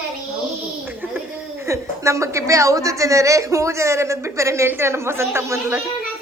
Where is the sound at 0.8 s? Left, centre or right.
Centre.